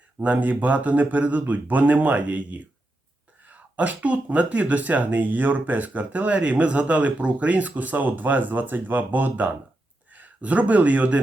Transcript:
Нам їх багато не передадуть, бо немає їх. Аж тут, на тлі досягнень європейської артилерії, ми згадали про українську САУ 2С-22 Богдана. Зробили її один.